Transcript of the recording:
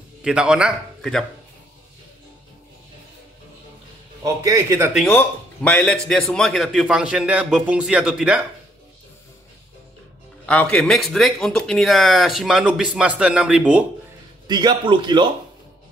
Kita on ah, kejap. Okey, kita tengok mileage dia semua, kita tengok function dia berfungsi atau tidak. Okey, max drag untuk ini Shimano Beastmaster 6000, 30 kilo.